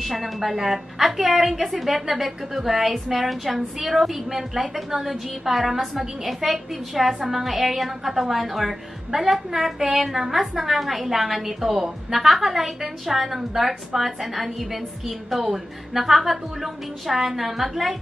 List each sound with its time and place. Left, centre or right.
0.0 s a woman's voice: centre